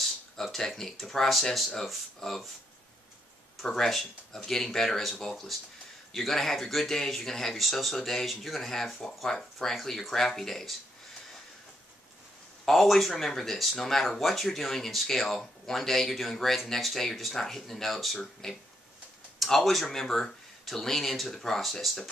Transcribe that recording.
Of technique, the process of progression, of getting better as a vocalist. You're going to have your good days, you're going to have your so-so days, and you're going to have, quite frankly, your crappy days. Always remember this, no matter what you're doing in scale, one day you're doing great, the next day you're just not hitting the notes, or maybe. Always remember to lean into the process. The